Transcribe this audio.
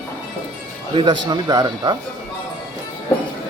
Free దర్శనానికి దారంట.